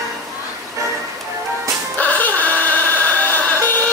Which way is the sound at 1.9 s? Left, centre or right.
Centre.